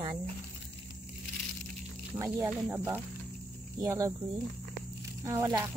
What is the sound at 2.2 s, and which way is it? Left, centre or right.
Speech, centre.